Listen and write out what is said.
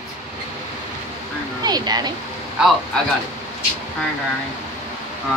Hey, Daddy. Oh, I got it. Hi, Daddy.